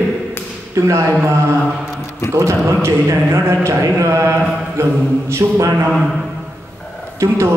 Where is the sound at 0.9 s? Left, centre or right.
Right.